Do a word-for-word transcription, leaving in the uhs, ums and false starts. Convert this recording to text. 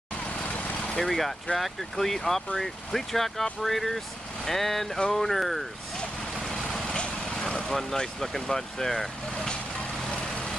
Here we got tractor cleat operate, cleat track operators and owners. That's one nice looking bunch there.